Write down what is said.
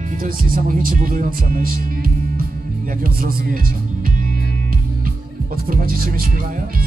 I to jest niesamowicie budująca myśl, jak ją zrozumiecie. Odprowadzicie mnie śpiewając?